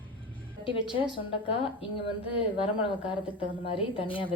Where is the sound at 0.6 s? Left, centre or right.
Left.